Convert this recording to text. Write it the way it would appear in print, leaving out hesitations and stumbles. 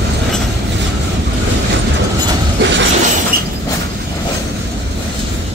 (no speech)